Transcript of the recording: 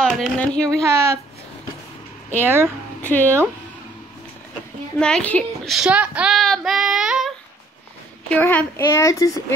And then here we have air too. Like, shut up, man. Here we have air. This is